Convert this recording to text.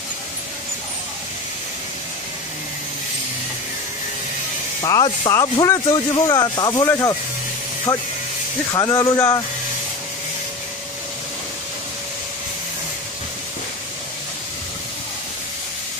大坡的走几坡啊？大坡的桥，好，你看到了噻？